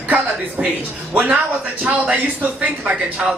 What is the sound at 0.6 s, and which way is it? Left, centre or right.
Speech, right.